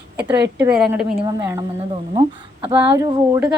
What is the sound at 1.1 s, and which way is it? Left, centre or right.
A woman's voice, centre.